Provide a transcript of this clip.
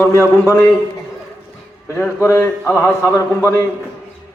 মিয়া company, বিশেষ করে আলহাজ সাবের company.